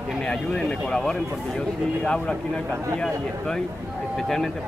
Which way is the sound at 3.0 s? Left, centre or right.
Centre.